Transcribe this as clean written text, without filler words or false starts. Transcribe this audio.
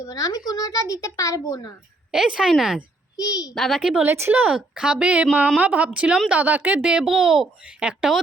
আমি কোনোটা দিতে পারবো না। এই সাইনাজ, কি? দাদাকে বলেছিল খাবে? মামা ভাবছিলাম দাদাকে দেব, একটাও।